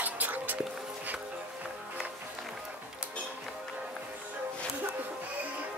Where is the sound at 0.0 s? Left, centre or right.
Right.